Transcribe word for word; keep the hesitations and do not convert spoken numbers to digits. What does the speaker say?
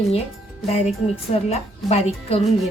नाही आहे, डायरेक्ट मिक्सरला बारीक करून घेणार.